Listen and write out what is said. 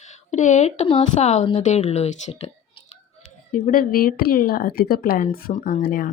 ഒരു 7-8 മാസം ആവുന്നതേ ഉള്ളൂ വെച്ചിട്ട്. ഇവിടെ വീട്ടിലുള്ള അധിക പ്ലാന്റ്സും അങ്ങനെയാണ്.